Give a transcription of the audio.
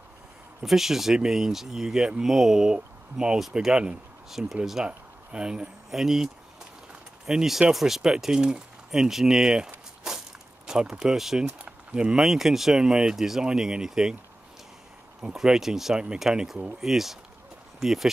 Efficiency means you get more miles per gallon, simple as that. And any self-respecting engineer type of person, the main concern when they're designing anything or creating something mechanical is the efficiency.